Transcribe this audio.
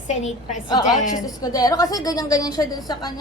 Senate President. Oo, Chiz Escudero. Kasi ganyan-ganyan siya dun sa kanya.